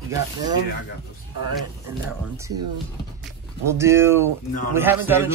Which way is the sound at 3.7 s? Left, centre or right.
Centre.